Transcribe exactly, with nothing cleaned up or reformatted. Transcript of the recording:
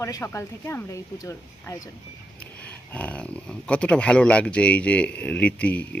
পরে সকাল থেকে আমরা এই পুজোর আয়োজন করি। আহ, কতটা ভালো লাগছে এই যে রীতি?